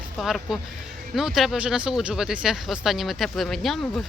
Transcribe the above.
В парку. Ну, треба вже насолоджуватися останніми теплими днями, бо